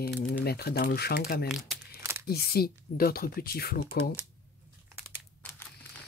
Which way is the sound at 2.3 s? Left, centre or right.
Left.